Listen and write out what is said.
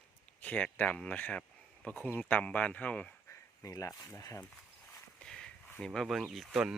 แขกดำนะครับบักฮุ่งตำบ้านเฮา นี่ละนะครับ นี่มาเบิ่งอีกต้น